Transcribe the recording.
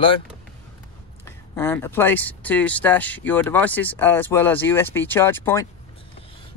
Below. And a place to stash your devices as well as a USB charge point.